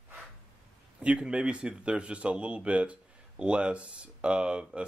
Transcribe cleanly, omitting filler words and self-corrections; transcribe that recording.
You can maybe see that there's just a little bit less of a